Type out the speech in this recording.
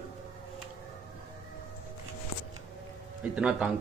इतना तंग।